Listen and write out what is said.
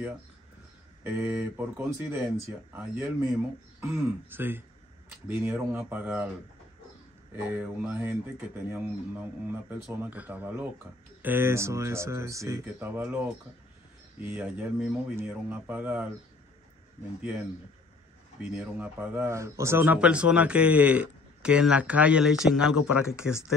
Por coincidencia, ayer mismo vinieron a pagar una gente que tenía una persona que estaba loca. Eso, sí, que estaba loca. Y ayer mismo vinieron a pagar, ¿me entiendes? Vinieron a pagar. O sea, una persona que en la calle le echen algo para que esté.